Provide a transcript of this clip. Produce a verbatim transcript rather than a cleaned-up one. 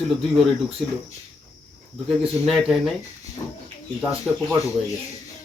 দুই ঘরে ঢুকছিল, ঢুকে কিছু নেয় টেয় নাই, কিন্তু আজকে কোপা ঠুকাই গেছে।